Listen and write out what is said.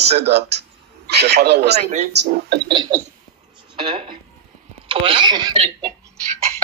Said that the father was paid. Well.